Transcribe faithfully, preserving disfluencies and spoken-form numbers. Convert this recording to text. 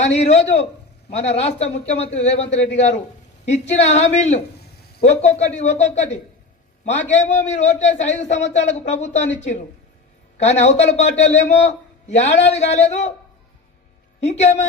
కానీ ఈరోజు మన రాష్ట్ర ముఖ్యమంత్రి రేవంత్ రెడ్డి గారు ఇచ్చిన హామీలను ఒక్కొక్కటి ఒక్కొక్కటి, మాకేమో మీరు ఓటేసి ఐదు సంవత్సరాలకు ప్రభుత్వాన్ని ఇచ్చిర్రు, కానీ అవతల పార్టీలేమో ఏడాది కాలేదు ఇంకేమైనా.